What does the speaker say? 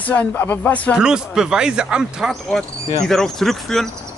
Aber was für ein Plus Beweise am Tatort, die darauf zurückführen.